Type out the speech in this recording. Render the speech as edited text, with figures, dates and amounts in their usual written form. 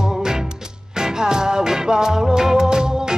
I would borrow.